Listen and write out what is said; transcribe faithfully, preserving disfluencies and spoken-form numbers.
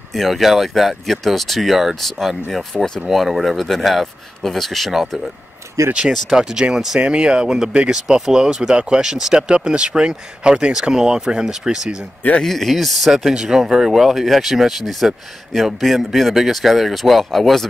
You know, a guy like that get those two yards on, you know, fourth and one or whatever, than have Laviska Shenault do it. You had a chance to talk to Jalen Sami, uh, one of the biggest Buffaloes, without question, stepped up in the spring. How are things coming along for him this preseason? Yeah, he, he's said things are going very well. He actually mentioned, he said, you know, being, being the biggest guy there, he goes, well, I was the